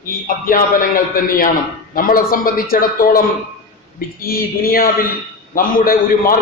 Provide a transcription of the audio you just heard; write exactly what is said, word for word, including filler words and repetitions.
ഈ അധ്യാപനങ്ങൾ തന്നെയാണ്. നമ്മളെ സംബന്ധിച്ചിടത്തോളം ഈ ദുനിയാവിൽ നമ്മുടെ ഒരു മാർഗ